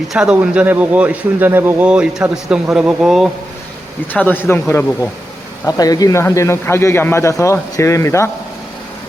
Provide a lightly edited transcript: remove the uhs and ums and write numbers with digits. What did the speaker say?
이 차도 운전해보고 시운전해보고 이 차도 시동 걸어보고 이 차도 시동 걸어보고, 아까 여기 있는 한 대는 가격이 안 맞아서 제외입니다.